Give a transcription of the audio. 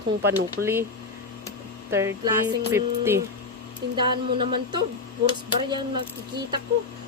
Kung panukli. 30, 50. Tindahan mo naman to. Puros barya ang nakikita ko.